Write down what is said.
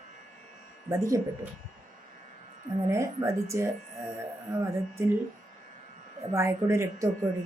വധിക്കപ്പെട്ടു. അങ്ങനെ വധിച്ച് ആ വധത്തിൽ വായക്കൂടെ രക്തമൊക്കെ ഒഴുകി.